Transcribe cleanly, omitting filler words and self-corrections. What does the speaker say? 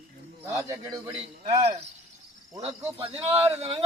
ராஜ கெடுபடி உனக்கு 16 தினங்கள்.